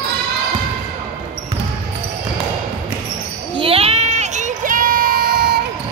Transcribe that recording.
Yeah, EJ!